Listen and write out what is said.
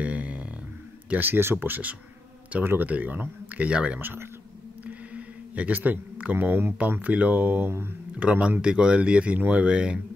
Y así eso, pues eso. ¿Sabes lo que te digo, no? Que ya veremos a ver. Y aquí estoy, como un pánfilo romántico del 19.